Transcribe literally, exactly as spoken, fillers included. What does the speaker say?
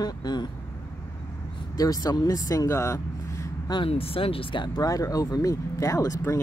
Mm-mm. There's some missing, uh, the sun just got brighter over me. Val is bringing.